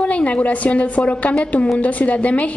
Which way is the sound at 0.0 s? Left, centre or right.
Left.